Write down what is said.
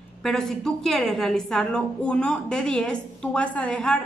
Pero si tú quieres realizarlo 1 de 10, tú vas a dejar